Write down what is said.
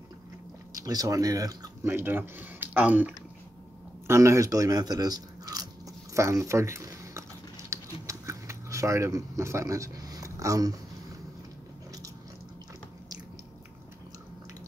At least I won't need to make dinner. I don't know whose Billy Method is. Found in the fridge. Sorry to my flatmates.